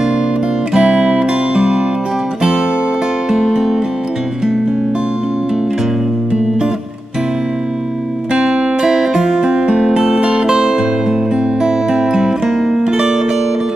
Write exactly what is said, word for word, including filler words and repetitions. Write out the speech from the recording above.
(no speech)